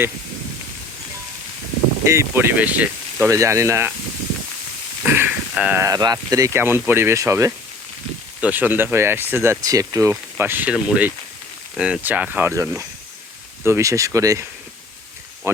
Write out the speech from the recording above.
এই পরিবেশে, তবে জানি না রাত্রে কেমন পরিবেশ হবে। তো সন্ধ্যা হয়ে আসছে, যাচ্ছি একটু পাশের মোড়েই চা খাওয়ার জন্য। তো বিশেষ করে।